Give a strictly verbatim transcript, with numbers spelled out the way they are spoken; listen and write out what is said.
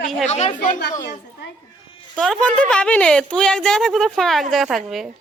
তোর ফোন তুই পাবি না, তুই এক জায়গায় থাকবি, তোর ফোন আরেক জায়গায় থাকবে।